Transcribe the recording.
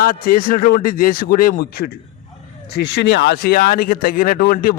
చేసినటువంటి దేశికుడే ముఖ్యుడు. శిష్యుని ఆశయానికి తగినటువంటి.